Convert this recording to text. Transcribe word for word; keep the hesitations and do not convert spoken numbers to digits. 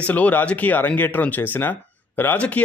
వయసులో రాజకీయ అరంగేట్రం చేసిన రాజకీయ.